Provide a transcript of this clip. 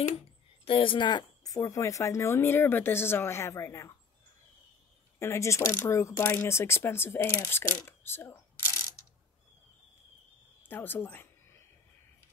That is not 4.5 millimeter, but this is all I have right now. And I just went broke buying this expensive AF scope, so that was a lie.